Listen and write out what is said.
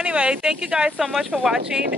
Anyway, thank you guys so much for watching.